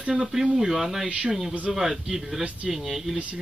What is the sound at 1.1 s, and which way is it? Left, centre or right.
Speech, right.